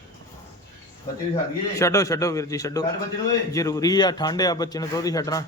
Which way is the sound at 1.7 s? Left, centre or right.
Centre.